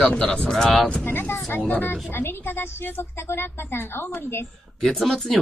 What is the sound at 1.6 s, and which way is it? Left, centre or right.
Speech, left.